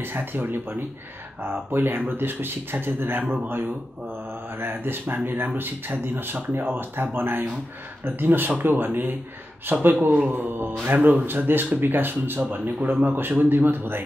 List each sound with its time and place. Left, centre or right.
0.0 s speech: right
4.6 s speech: right